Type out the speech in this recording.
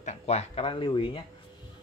Tặng quà, các bác lưu ý nhé.